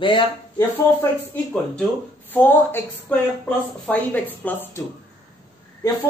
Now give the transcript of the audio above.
Where f of x equal to 4x square plus 5x plus 2. F.